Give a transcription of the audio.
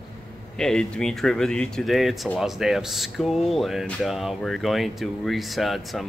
Hey, Dmitry with you today. It's the last day of school, and we're going to reset some